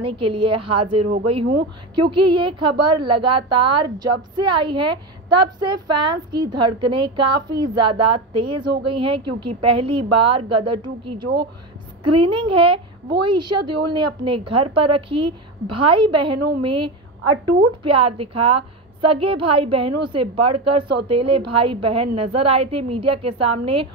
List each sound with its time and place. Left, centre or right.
0.0 s a woman's voice: centre
17.2 s a woman's voice: right
17.8 s a woman's voice: centre
21.1 s a woman's voice: centre